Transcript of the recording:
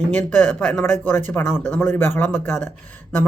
ഇങ്ങനത്തെ നമ്മുടെ കുറച്ച് പണമുണ്ട്, നമ്മളൊരു ബഹളം വെക്കാതെ.